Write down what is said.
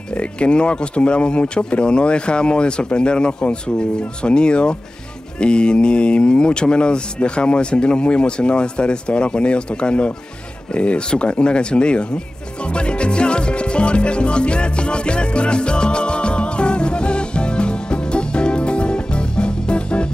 Que no acostumbramos mucho, pero no dejamos de sorprendernos con su sonido y ni mucho menos dejamos de sentirnos muy emocionados de estar ahora con ellos tocando una canción de ellos, ¿no? Con buena intención, porque tú no tienes corazón.